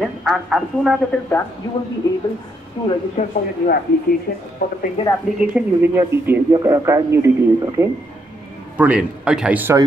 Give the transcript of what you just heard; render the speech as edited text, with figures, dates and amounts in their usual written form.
And as soon as it is done, you will be able to register for your new application, for the pended application using your details, your current new details, okay? Brilliant. Okay, so